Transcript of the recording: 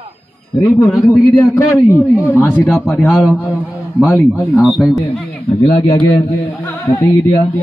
Ribun angkat tinggi dia, Kori masih dapat dihalau kembali. Apa yang lagi-lagi again, angkat tinggi dia.